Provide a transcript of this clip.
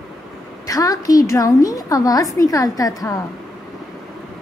ठा की डरावनी आवाज़ निकालता था।